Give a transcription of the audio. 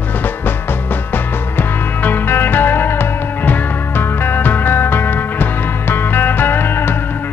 (no speech)